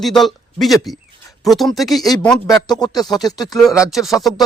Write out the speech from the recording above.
দল বিজেপি। প্রথম থেকেই এই বন্ধ ব্যর্থ করতে সচেষ্ট ছিল রাজ্যের শাসক দল।